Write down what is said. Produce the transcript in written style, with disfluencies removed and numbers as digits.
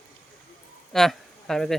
อ่ะถ่ายไปสิ